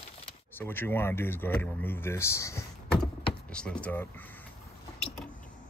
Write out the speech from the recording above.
So what you want to do is go ahead and remove this. Just lift up.